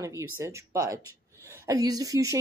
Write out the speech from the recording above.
Of usage, but I've used a few shades.